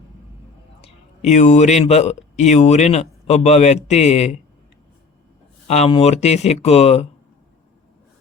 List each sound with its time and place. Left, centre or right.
0.8 s speech: left
5.6 s speech: left